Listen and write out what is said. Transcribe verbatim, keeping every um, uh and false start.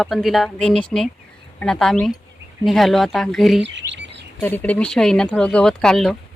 पण दिला दिनेशने आणि आता आम्ही निघालो आता घरी. तर इकडे मी शेळीनं थोडं गवत काढलं.